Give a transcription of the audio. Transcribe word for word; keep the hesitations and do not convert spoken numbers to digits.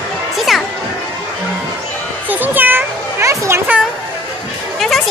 洗手，洗青椒，然后洗洋葱，洋葱洗。